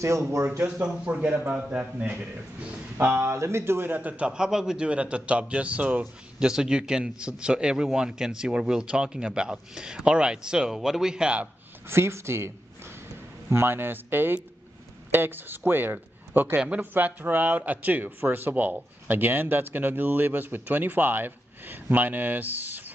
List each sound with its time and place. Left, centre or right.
0.0 s speech: right
0.6 s a man's voice: right
3.2 s speech: right
4.3 s a man's voice: centre
11.9 s a man's voice: right